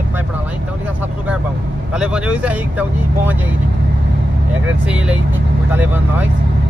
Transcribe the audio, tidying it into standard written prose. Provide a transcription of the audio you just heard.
Vai pra lá, então ele já sabe o lugar bom. Tá levando eu e o Zé Rico, então de bonde aí, né? É, agradecer ele aí, né, por tá levando nós.